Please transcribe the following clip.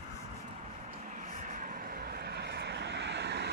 (no speech)